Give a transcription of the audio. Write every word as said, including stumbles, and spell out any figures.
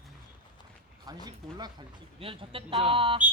간식 골라 간식. 얘 졌겠다.